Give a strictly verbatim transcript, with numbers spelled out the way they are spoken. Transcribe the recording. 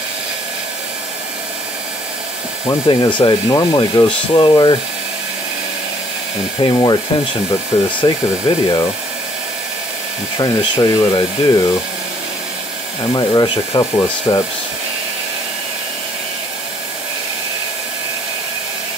One thing is I'd normally go slower and pay more attention, but for the sake of the video, I'm trying to show you what I do. I might rush a couple of steps.